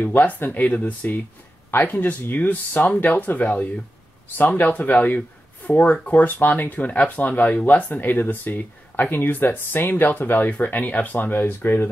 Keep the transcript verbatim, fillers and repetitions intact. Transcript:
Less than a to the c, I can just use some delta value, some delta value for corresponding to an epsilon value less than a to the c. I can use that same delta value for any epsilon values greater than.